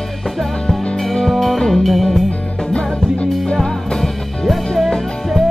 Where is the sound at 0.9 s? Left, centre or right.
Centre.